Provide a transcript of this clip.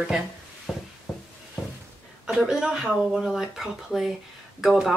Again. I don't really know how I want to like properly go about.